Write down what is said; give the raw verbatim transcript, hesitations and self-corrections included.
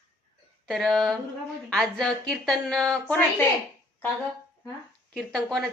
तर अं, आज कीर्तन अं, कोणाचं आहे का ग? कीर्तन कोणाचं?